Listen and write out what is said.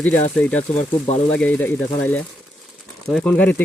যেটা আছে এটা তোমার খুব ভালো লাগে এটা এটা চালাইলে। তো এখন গাড়ি।